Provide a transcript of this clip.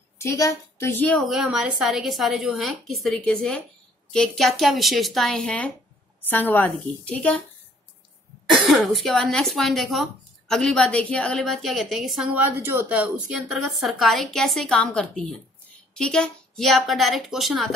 ठीक है, तो ये हो गए हमारे सारे के सारे जो हैं किस तरीके से कि क्या क्या विशेषताएं हैं संघवाद की। ठीक है, उसके बाद नेक्स्ट पॉइंट देखो, अगली बात देखिए। अगली बात क्या कहते हैं कि संघवाद जो होता है उसके अंतर्गत सरकारें कैसे काम करती हैं। ठीक है, ये आपका डायरेक्ट क्वेश्चन आता।